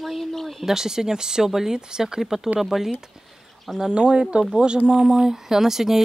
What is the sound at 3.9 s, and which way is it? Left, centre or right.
Speech, right.